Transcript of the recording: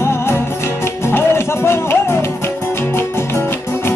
A ver esa palma, bueno.